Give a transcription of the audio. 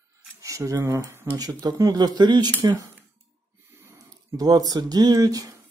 Ширина. Значит, так, ну для вторички 29.